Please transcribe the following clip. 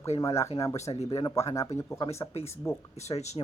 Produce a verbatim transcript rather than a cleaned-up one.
Kayo ng mga lucky numbers na libre. Ano po, hanapin niyo po kami sa Facebook. I-search niyo.